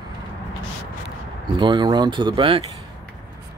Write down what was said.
Going around to the back.